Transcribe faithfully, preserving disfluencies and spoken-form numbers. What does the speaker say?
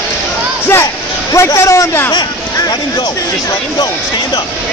Zach, break that arm down. Zach, let him go. Just let him go and stand up.